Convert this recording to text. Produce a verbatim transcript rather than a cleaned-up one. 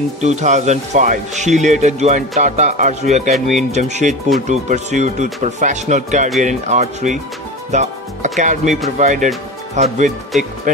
In two thousand five, she later joined Tata Archery Academy in Jamshedpur to pursue a professional career in archery. The academy provided her with